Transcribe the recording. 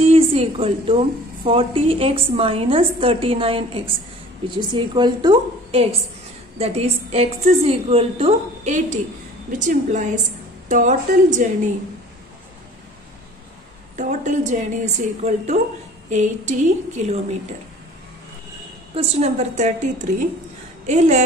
Is equal to 40x minus 39x, which is equal to x. That is, x is equal to 80, which implies total journey is equal to 80 kilometer. Question number 33. A